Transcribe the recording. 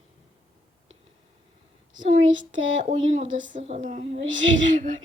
Sonra işte oyun odası falan böyle şeyler var.